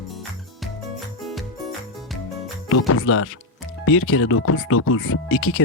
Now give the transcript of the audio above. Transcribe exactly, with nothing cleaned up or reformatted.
Dokuzlar. bir kere dokuz dokuz, iki kere